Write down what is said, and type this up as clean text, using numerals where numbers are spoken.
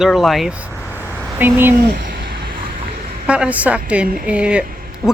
Their life. I mean, para sa akin, eh, wag.